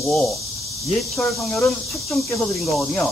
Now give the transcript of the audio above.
예철 성혈은 숙종께서 그린 거거든요.